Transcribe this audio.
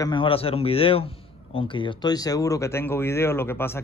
Es mejor hacer un video, aunque yo estoy seguro que tengo videos, lo que pasa